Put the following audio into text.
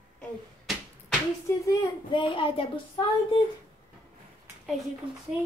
And these two there, they are double-sided, as you can see.